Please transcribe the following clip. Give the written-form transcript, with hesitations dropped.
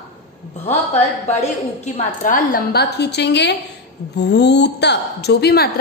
भ पर बड़े ऊ की मात्रा लंबा खींचेंगे, भूत। जो भी मात्रा।